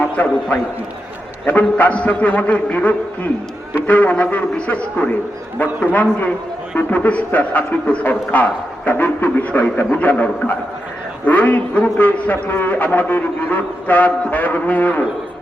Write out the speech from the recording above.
বাঁচার উপায় কি এবং তার সাথে আমাদের বিরোধ কি, এটাও আমাদের বিশেষ করে বর্তমান যে উপদেষ্টা শাসিত সরকার, তাদেরকে বিষয়টা বোঝা দরকার। ওই গ্রুপের সাথে আমাদের বিরোধটা ধর্মীয়।